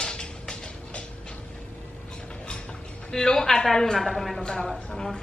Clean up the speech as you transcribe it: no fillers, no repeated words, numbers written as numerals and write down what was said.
Hasta Luna está comiendo calabaza, ¿no?